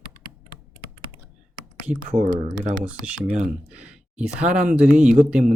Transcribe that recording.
people이라고 쓰시면 이 사람들이 이것 때문에.